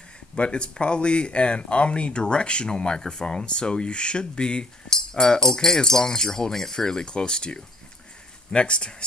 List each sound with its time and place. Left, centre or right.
0.4 s speech: left